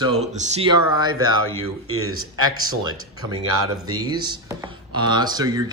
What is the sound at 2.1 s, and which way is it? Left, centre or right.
Speech, right.